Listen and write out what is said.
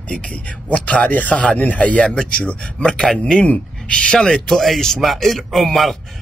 Degay war taariikhaha nin hayaa ma jiro. Markaa nin shalayto ay Ismaaciil Cumar.